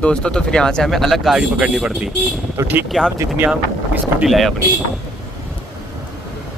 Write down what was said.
दोस्तों तो फिर यहाँ से हमें अलग गाड़ी पकड़नी पड़ती। तो ठीक है, हम जितनी हम स्कूटी लाए अपनी।